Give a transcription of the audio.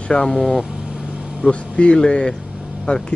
Diciamo, lo stile architettonico.